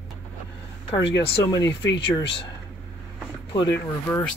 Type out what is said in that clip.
Car's got so many features. Put it in reverse.